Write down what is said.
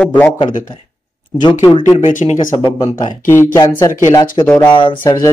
Block कर देता है, जो कि उल्टी और बेचैनी का सबब बनता है। कि कैंसर के इलाज के दौरान, सर्जरी।